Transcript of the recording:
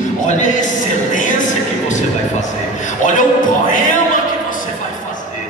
Olha a excelência que você vai fazer. Olha o poema que você vai fazer.